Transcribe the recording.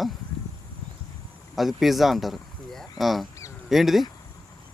అది పిజ్జా అంటారు. ఏంటిది?